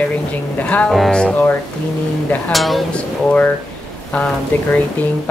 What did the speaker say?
Arranging the house or cleaning the house or decorating.